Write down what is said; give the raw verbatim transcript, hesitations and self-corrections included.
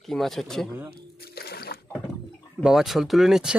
কি মাছ হচ্ছে? বাবা ছোল তুলে নিচ্ছে।